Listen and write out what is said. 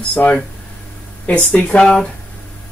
So SD card.